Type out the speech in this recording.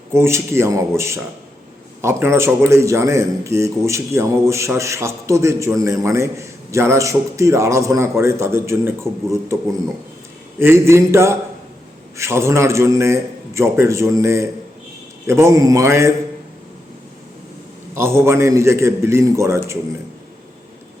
কৌশিকী অমাবস্যা। আপনারা সকলেই জানেন কি এই কৌশিকী অমাবস্যা শাক্তদের জন্যে, মানে যারা শক্তির আরাধনা করে তাদের জন্যে খুব গুরুত্বপূর্ণ। এই দিনটা সাধনার জন্যে, জপের জন্যে এবং মায়ের আহ্বানে নিজেকে বিলীন করার জন্যে।